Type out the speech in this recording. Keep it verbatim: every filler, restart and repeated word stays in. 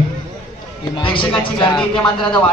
प्रेक्षकांची गर्दी इथे मात्र आता.